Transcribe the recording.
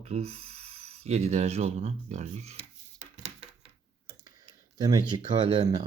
37 derece olduğunu gördük. Demek ki KLM.